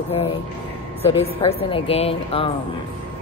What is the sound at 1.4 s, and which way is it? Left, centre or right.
Speech, left.